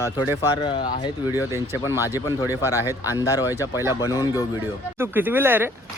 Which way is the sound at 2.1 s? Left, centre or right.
Centre.